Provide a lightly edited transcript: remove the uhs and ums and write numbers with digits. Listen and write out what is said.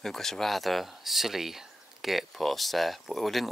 We've got a rather silly gate post there, but we didn't